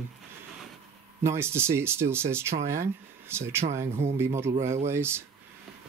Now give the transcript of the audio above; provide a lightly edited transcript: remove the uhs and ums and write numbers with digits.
Nice to see it still says Triang, so Triang Hornby Model Railways.